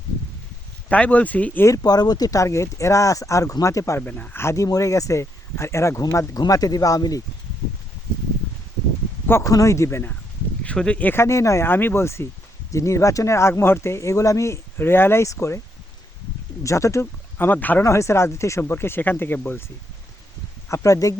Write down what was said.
তাই বলছি, এর পরবর্তী টার্গেট এরা আর ঘুমাতে পারবে না। হাদি মরে গেছে, আর এরা ঘুমাতে দিবে আওয়ামী লীগ? কখনোই দিবে না। শুধু এখানেই নয়, আমি বলছি যে নির্বাচনের আগ মুহূর্তে এগুলো আমি রিয়ালাইজ করে যতটুকু আমার ধারণা হয়েছে রাজনীতি সম্পর্কে সেখান থেকে বলছি, আপনারা দেখবেন।